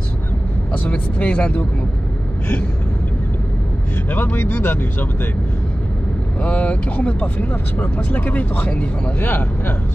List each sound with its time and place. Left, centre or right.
0.8 s speech: left
4.1 s speech: left
6.4 s speech: left
9.3 s speech: left